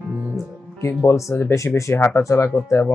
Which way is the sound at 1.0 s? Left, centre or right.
Left.